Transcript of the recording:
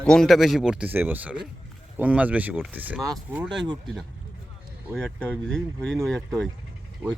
কোনটা বেশি পড়তেছে এবছর? কোন মাছ বেশি পড়তেছে? মাছ কোনোটাই উঠতি না। ওই একটা ওই হরিণ, ওই একটা ওই।